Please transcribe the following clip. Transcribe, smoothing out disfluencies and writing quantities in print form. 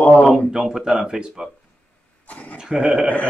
Don't put that on Facebook.